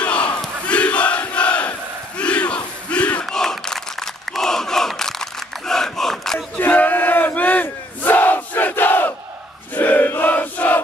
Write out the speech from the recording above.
Będziemy zawsze tam, gdzie nasza.